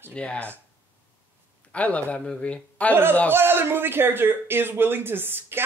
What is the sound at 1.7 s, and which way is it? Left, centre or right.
Speech, centre.